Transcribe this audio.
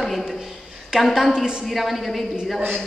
Cantanti che si tiravano i capelli, si davano.